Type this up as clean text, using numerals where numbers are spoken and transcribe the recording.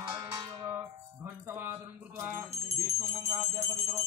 घण्टवादनं कृत्वा विष्णुं गङ्गाद्या।